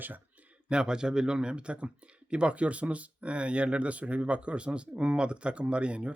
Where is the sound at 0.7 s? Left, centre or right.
Centre.